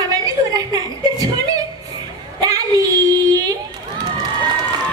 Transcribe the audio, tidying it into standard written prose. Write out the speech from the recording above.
नि कुरा नानी त छु नि। डाली।